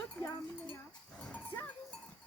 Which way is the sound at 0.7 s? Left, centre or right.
Centre.